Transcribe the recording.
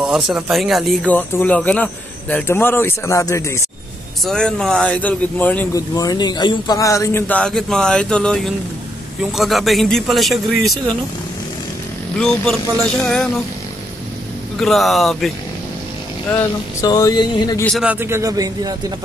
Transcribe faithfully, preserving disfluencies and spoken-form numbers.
Oras na ng pahinga, ligo, tulog, ano? Dahil tomorrow is another day. So ayun mga idol, good morning, good morning. Ayun pa nga rin yung dagat mga idol, oh. Yung, yung kagabi, hindi pala siya grizzle, ano? Blue bar pala siya, ayan, oh. Grabe. Ayan, oh. So yan yung hinagisan natin kagabi, hindi natin.